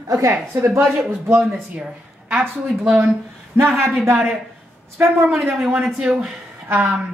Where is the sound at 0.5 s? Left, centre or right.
Right.